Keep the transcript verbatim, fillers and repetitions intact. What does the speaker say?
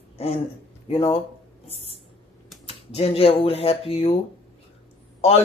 And you know, ginger will help you. All.